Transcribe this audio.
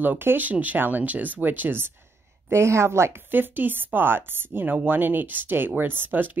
Location challenges, which is they have like 50 spots, you know, one in each state where it's supposed to be.